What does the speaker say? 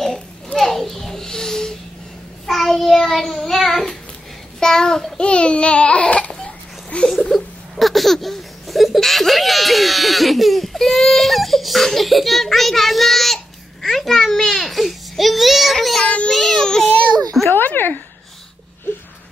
What are you doing? Go under.